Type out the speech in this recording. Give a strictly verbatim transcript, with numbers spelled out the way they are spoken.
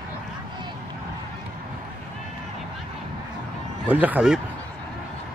Gol de Habib.